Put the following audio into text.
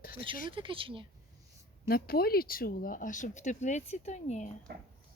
Ви чули таке чи ні? На полі чула, а щоб в теплиці, то ні.